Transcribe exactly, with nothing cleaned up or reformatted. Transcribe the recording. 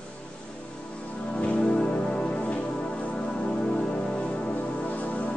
(no speech)